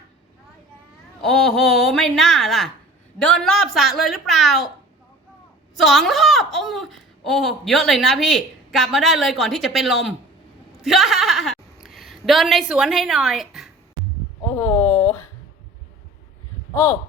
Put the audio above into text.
โอ้โห ไม่น่าล่ะ เดินรอบสระเลยหรือเปล่า สองรอบ โอ้โอ้เยอะเลยนะพี่ กลับมาได้เลยก่อนที่จะเป็นลม เดินในสวนให้หน่อย โอ้โห โอ้